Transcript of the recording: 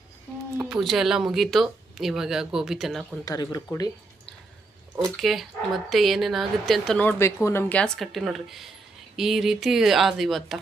ಪೂಜೆ ಎಲ್ಲ ಮುಗೀತು. ಇವಾಗ ಗೋಬಿ ತಿನ್ನಕ್ಕೆ ಕುಂತಾರೆ ಇಬ್ರು ಕೂಡಿ. ಓಕೆ, ಮತ್ತೆ ಏನೇನಾಗುತ್ತೆ ಅಂತ ನೋಡಬೇಕು. ನಮ್ಮ ಗ್ಯಾಸ್ ಕಟ್ಟಿ ನೋಡ್ರಿ, ಈ ರೀತಿ ಆದ ಇವತ್ತು.